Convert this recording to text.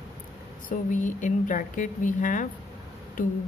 So we in bracket we have 2.